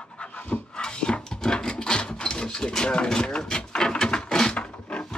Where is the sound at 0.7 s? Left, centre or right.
Left.